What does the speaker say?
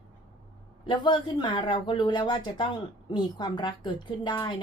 Lover ขึ้นมาเราก็รู้แล้วว่าจะต้องมีความรักเกิดขึ้นได้